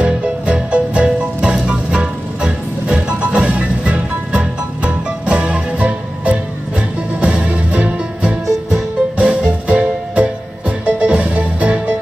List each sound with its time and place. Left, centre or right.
0.0 s music: right